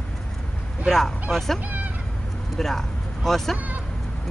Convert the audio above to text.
Bravo. 8. Bravo. 8.